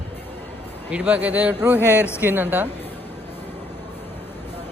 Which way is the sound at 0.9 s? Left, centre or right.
Centre.